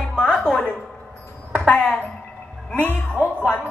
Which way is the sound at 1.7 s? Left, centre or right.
Left.